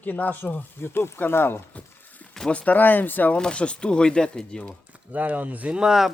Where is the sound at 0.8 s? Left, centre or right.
Left.